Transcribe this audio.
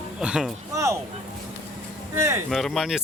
Wow. Ty! Normalnie.